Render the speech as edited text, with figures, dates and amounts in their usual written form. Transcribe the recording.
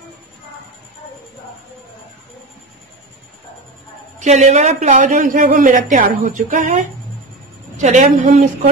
चने वाला पुलाव जो है वो मेरा तैयार हो चुका है। चलिए अब हम इसको।